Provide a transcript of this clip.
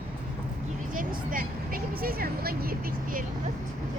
Gireceksin işte. Peki bir şey diyeceğim. Buna girdik diyelim. Nasıl çıkacağız?